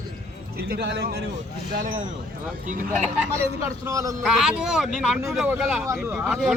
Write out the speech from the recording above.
కాదు, నేను అంటున్నా ఒకలా.